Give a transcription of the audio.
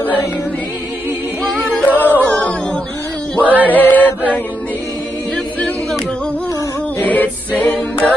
You need, oh, whatever you need, it's in the room. It's in the